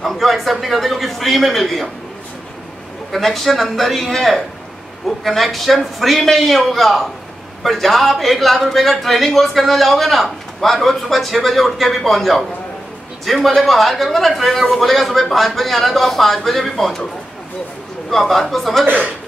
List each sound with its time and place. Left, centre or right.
0.0 s speech: centre
3.1 s speech: centre
18.1 s speech: centre
18.9 s a man's voice: right